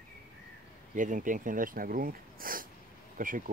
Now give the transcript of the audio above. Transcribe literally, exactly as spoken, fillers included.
Jeden piękny leszcz na grunt w koszyku.